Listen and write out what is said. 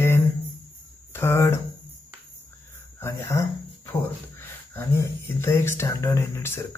Third आणि हा fourth आणि इथं एक standard unit circle.